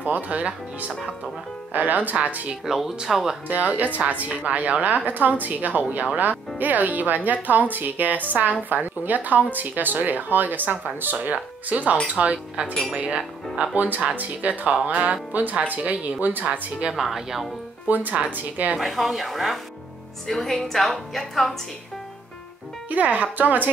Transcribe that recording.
火腿啦，20克到啦。2茶匙老抽啊，仲有1茶匙麻油啦，1湯匙嘅蠔油啦，一又二分一湯匙嘅生粉，用1湯匙嘅水嚟開嘅生粉水啦。小棠菜啊調味啦，啊半茶匙嘅糖啊，半茶匙嘅鹽，半茶匙嘅麻油，半茶匙嘅米糠油啦，紹興酒1湯匙。呢啲係盒裝嘅清。